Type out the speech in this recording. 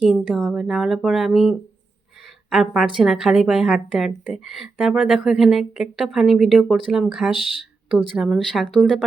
কিনতে হবে, নাহলে পরে আমি আর পারছি না খালি পায়ে হাঁটতে হাঁটতে। তারপরে দেখো এখানে একটা ফানি ভিডিও করছিলাম, ঘাস তুলছিলাম, মানে শাক তুলতে।